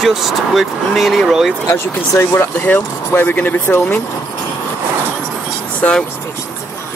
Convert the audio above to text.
We've nearly arrived. As you can see, we're at the hill where we're going to be filming. So,